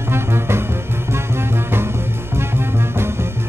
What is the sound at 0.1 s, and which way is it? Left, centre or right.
Music, right.